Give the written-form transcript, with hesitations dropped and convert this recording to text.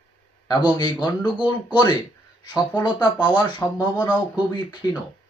এবং এই গন্ডগোল করে সফলতা পাওয়ার সম্ভাবনাও খুবই ক্ষীণ।